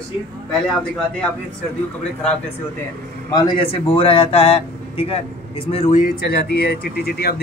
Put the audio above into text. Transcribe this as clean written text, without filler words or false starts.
पहले आप दिखाते हैं आपके सर्दियों के कपड़े खराब कैसे होते हैं। मान लो जैसे बोर आ जाता है, ठीक है, इसमें रुई चल जाती है, चिट्टी चिट्टी आप।